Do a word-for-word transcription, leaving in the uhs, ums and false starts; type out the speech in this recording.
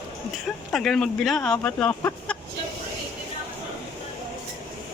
Tagal magbilang, apat lang.